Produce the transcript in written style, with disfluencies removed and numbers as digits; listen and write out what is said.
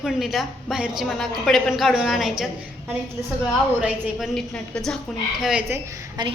फोडणीला बाहेरची मला कपडे पण काढून आणायच्यात आणि इथलं सगळं आवरायचं आहे पण नीटनाटकं झाकून ठेवायचं आहे आणि.